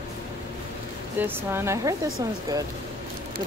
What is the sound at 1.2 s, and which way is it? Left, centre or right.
Speech, centre.